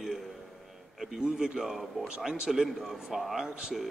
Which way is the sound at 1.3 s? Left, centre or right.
Centre.